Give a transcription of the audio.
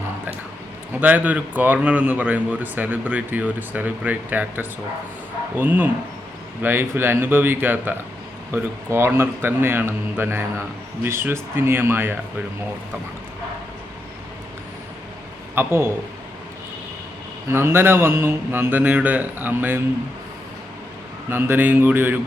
നന്ദന. അതായത് ഒരു കോർണർ എന്ന് പറയുമ്പോൾ ഒരു സെലിബ്രിറ്റിയോ ഒരു സെലിബ്രേറ്റ് ആക്ട്രസോ ഒന്നും ലൈഫിൽ അനുഭവിക്കാത്ത ഒരു കോർണർ തന്നെയാണ് നന്ദന എന്ന വിശ്വസനീയമായ ഒരു മുഹൂർത്തമാണ്. അപ്പോൾ നന്ദന വന്നു. നന്ദനയുടെ അമ്മയും നന്ദനയും കൂടി ഒരു